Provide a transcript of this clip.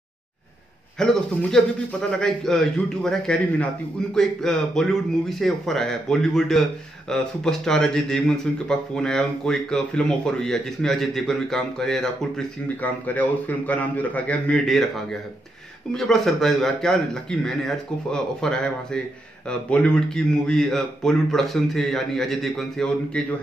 Hello दोस्तों, मुझे अभी भी पता लगा एक यूट्यूबर है कैरी मिनाती, उनको एक बॉलीवुड मूवी से ऑफर आया है। बॉलीवुड सुपरस्टार अजय देवगन से उनके पास फ़ोन आया, उनको एक फिल्म ऑफर हुई है जिसमें अजय देवगन भी काम करे, रकुल प्रीत सिंह भी काम करे और उस फिल्म का नाम जो रखा गया है मे डे रखा गया है। तो मुझे बड़ा सरप्राइज हुआ यार, क्या लकी मैन है यार, इसको ऑफर आया है वहाँ से बॉलीवुड की movie, Bollywood production से, यानी अजय देवगन से, और उनके जो।